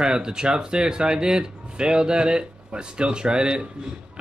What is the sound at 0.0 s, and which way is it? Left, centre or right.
Speech, centre.